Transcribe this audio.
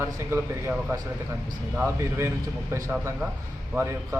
వారి సంఖ్యలో పెరిగే అవకాశాలు అయితే కనిపిస్తున్నాయి. దాదాపు 20 నుంచి 30%గా వారి యొక్క.